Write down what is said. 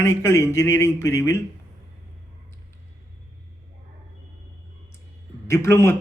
Mechanical engineering பிரிவில் diploma.